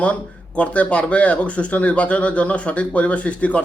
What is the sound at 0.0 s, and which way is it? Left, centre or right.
A man's voice, left.